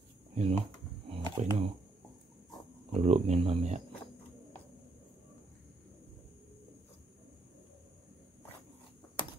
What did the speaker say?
Yun o. Okay na o. Luluog na yun mamaya.